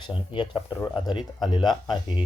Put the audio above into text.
या चॅप्टरवर आधारित आलेला आहे.